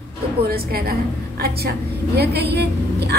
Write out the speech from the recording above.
तो पोरस कह रहा है, अच्छा यह कहिए कि।